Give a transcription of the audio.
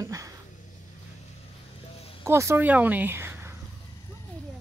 कसरी आउने?